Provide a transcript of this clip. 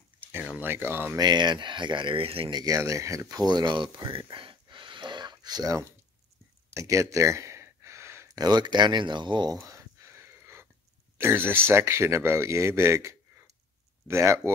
And I'm like, oh man, I got everything together. I had to pull it all apart. So I get there. I look down in the hole. There's a section about yay big. That